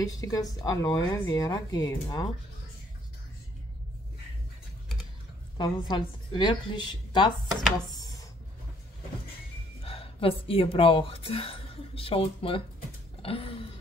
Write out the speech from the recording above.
Richtiges Aloe Vera Gel, ja. Das ist halt wirklich das, was ihr braucht. Schaut mal.